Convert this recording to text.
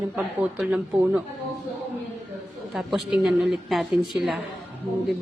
Yung pamputol ng puno. Tapos tingnan ulit natin sila. Di ba?